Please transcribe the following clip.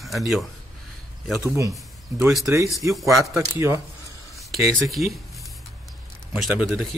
Ali, ó. É o tubo 1, 2, 3 e o 4 tá aqui, ó. Que é esse aqui. Onde tá meu dedo aqui?